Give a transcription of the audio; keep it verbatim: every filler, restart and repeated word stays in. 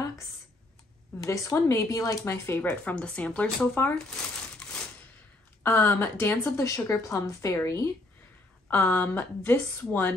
This one may be like my favorite from the sampler so far. Um, Dance of the Sugar Plum Fairy. Um, this one